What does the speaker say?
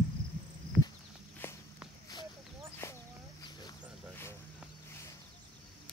Open what door?